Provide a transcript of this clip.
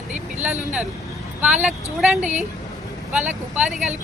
పిల్లలు ఉన్నారు, వాళ్ళకు చూడండి, వాళ్ళకు ఉపాధి.